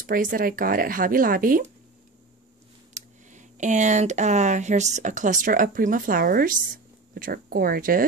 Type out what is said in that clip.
Sprays that I got at Hobby Lobby. And here's a cluster of Primaflowers, which are gorgeous.